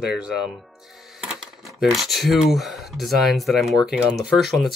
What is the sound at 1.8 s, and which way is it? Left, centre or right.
Speech, centre.